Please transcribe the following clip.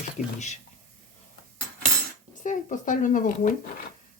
Трошки більше. Все, і поставлю на вогонь.